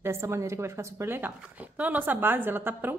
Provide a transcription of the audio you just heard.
Dessa maneira que vai ficar super legal. Então, a nossa base, ela tá pronta.